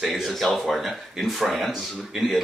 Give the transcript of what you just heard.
States, in California, in France, in Italy.